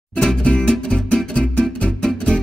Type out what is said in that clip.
(no speech)